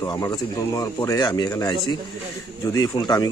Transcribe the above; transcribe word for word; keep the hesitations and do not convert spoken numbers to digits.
তো আমার কাছে ইনফর্ম হওয়ার পরে আমি এখানে আইছি। যদি এই ফোনটা আমি।